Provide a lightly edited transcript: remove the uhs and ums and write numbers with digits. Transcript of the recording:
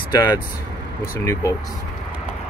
Studs with some new bolts.